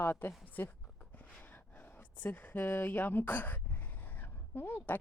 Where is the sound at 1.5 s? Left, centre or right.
Left.